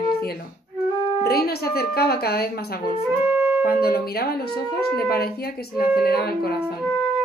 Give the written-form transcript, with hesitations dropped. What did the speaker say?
El cielo. Reina se acercaba cada vez más a Golfo. Cuando lo miraba a los ojos le parecía que se le aceleraba el corazón.